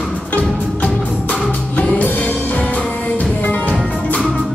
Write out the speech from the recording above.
Yeah.